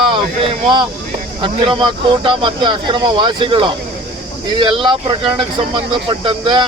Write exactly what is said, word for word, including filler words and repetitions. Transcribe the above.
ಅಫೀಮು, ಅಕ್ರಮ ಕೂಟ ಮತ್ತು ಅಕ್ರಮ ವಾಸಿಗಳು, ಈ ಎಲ್ಲ ಪ್ರಕರಣಕ್ಕೆ ಸಂಬಂಧಪಟ್ಟಂತೆ.